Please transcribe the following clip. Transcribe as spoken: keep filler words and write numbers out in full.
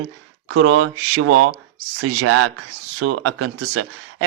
Kuro Shivo sıcak su akıntısı.